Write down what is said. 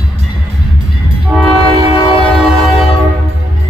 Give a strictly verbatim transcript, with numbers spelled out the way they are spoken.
(no speech)